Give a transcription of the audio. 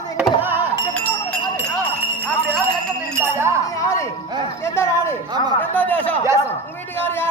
அப்படியா விளக்கம் தெரிந்தாயா? நீ யாரு? எந்த நாடு? எந்த தேசம்? தேசம். உங்க வீட்டுக்காரர் யாரு?